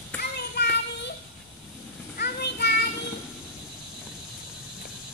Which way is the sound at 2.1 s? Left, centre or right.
Left.